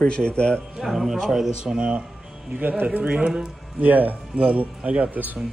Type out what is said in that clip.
Appreciate that. Yeah, I'm going to try this one out. You got the 300? Yeah, I got this one.